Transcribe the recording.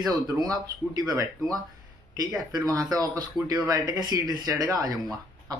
से उतरूंगा, स्कूटी पे बैठूंगा, ठीक है, फिर वहां से वापस स्कूटी पे बैठ के सीढ़ी से चढ़ के आ जाऊंगा।